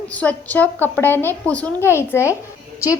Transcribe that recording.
स्वच्छ कपड्याने पुसून घ्यायचं आहे. चिप्स.